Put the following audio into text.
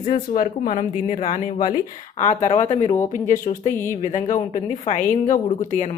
Whistles వరకు మనం దీన్ని రానివ్వాలి. ఆ తర్వాత మీరు ఓపెన్ చేసి చూస్తే ఈ విధంగా ఉంటుంది, ఫైన్గా ఉడుకుతాయి అన్నమాట.